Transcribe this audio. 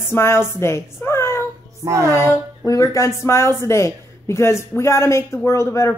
Smiles today. Smile. Smile. We work on smiles today because we got to make the world a better